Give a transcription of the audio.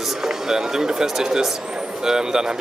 Ding befestigt ist. Dann haben